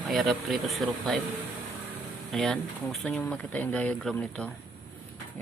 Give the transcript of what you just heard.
IRF 3205. Ayan, kung gusto niyo makita yung diagram nito.